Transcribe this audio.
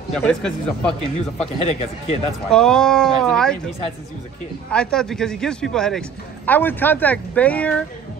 Yeah, but it's because he was a fucking headache as a kid. That's why. Oh, that's a nickname he's had since he was a kid. I thought because he gives people headaches. I would contact Bayer.